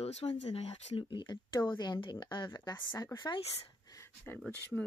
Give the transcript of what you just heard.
Those ones, and I absolutely adore the ending of Last Sacrifice. Then we'll just move.